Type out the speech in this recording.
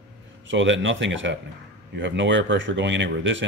So that nothing is happening. You have no air pressure going anywhere. This